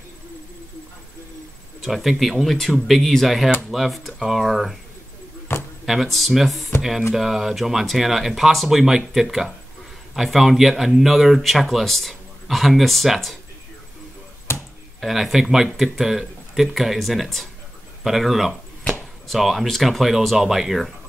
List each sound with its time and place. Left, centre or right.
1.8 s speech: centre
5.5 s a sound: left
5.9 s speech: centre
14.5 s chop: left
15.0 s speech: centre
18.0 s a sound: centre
18.9 s speech: centre